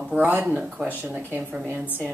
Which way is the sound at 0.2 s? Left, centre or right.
Right.